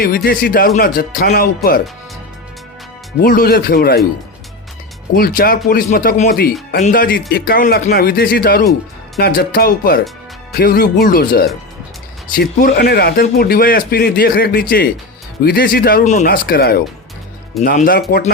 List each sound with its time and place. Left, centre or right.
0.0 s speech: left
3.2 s speech: left
5.1 s speech: left